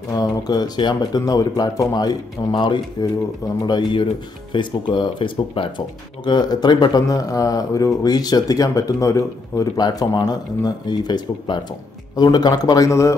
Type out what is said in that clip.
നമുക്ക് ചെയ്യാൻ പറ്റുന്ന ഒരു പ്ലാറ്റ്ഫോമായി മാറി നമ്മുടെ ഈ ഒരു ഫേസ്ബുക്ക് പ്ലാറ്റ്ഫോം. നമുക്ക് എത്രയും പെട്ടെന്ന് ഒരു റീച്ച് എത്തിക്കാൻ പറ്റുന്ന ഒരു പ്ലാറ്റ്ഫോമാണ് ഇന്ന് ഈ ഫേസ്ബുക്ക് പ്ലാറ്റ്ഫോം. അതുകൊണ്ട് കണക്ക് പറയുന്നത്